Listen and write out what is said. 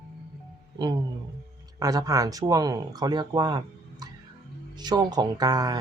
อาจจะผ่านช่วงเขาเรียกว่า ช่วงของกา